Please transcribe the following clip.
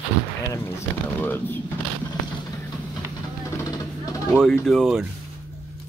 Enemies in the woods. What are you doing?